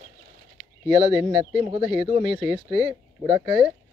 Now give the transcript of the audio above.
කියලා දෙන්නේ නැත්තේ මොකද හේතුව මේ ක්ෂේත්‍රයේ ගොඩක් අය.